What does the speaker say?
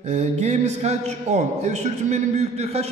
G'miz kaç? 10. Sürtünmenin büyüklüğü kaç?